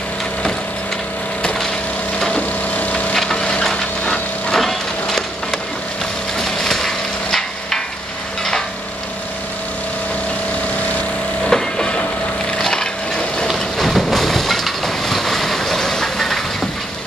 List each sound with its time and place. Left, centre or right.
2.3 s wood: left
3.2 s wood: centre
4.5 s splinter: centre
6.3 s wood: centre
11.4 s vehicle: centre
12.5 s wood: centre
13.5 s crushing: centre